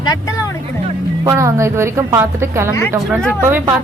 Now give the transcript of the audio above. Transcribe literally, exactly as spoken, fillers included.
இப்போ நாங்கள் இது வரைக்கும் பார்த்துட்டு கிளம்பிட்டோம் ஃப்ரெண்ட்ஸ். இப்போவே.